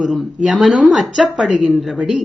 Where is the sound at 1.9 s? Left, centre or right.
Right.